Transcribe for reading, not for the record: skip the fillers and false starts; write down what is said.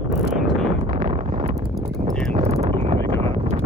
A long time. And oh my god.